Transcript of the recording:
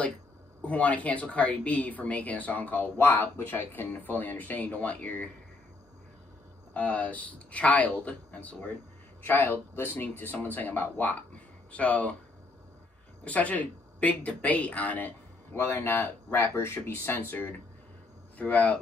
Like, who want to cancel Cardi B for making a song called WAP, which I can fully understand. You don't want your child, that's the word, child, listening to someone sing about WAP. So, there's such a big debate on it, whether or not rappers should be censored throughout.